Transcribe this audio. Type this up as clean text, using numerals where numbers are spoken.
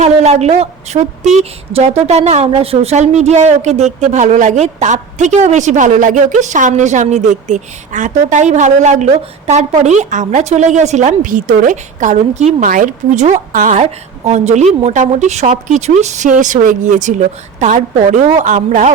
ভালো লাগলো সত্যি। যতটা না আমরা সোশ্যাল মিডিয়ায় ওকে দেখতে ভালো লাগে, তার থেকেও বেশি ভালো লাগে ওকে সামনাসামনি দেখতে, এতটাই ভালো লাগলো। তারপরেই আমরা চলে গেছিলাম ভিতরে, কারণ কি মায়ের পুজো আর অঞ্জলি মোটামুটি সব কিছুই শেষ হয়ে গিয়েছিল। তারপরেও আমরা